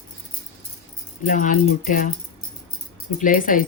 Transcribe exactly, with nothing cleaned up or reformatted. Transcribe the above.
लहान मोठ्या कुठल्याही साईज.